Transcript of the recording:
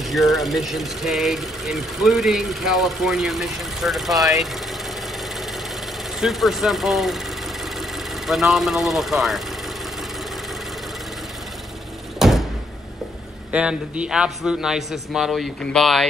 Your emissions tag, including California emissions certified. Super simple, phenomenal little car. And the absolute nicest model you can buy.